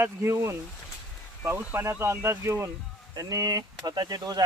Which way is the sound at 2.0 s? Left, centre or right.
Right.